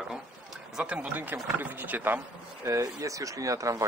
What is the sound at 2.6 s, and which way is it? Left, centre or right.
Speech, right.